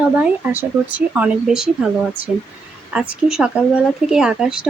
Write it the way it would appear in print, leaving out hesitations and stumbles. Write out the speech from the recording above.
সবাই? আশা করছি অনেক বেশি ভালো আছেন। আজকে সকালবেলা থেকে আকাশটা